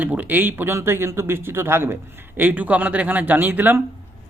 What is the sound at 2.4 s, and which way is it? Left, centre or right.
Speech, right.